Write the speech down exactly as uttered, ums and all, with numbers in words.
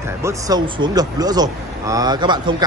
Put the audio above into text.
Thể bớt sâu xuống được nữa rồi. À, các bạn thông cảm.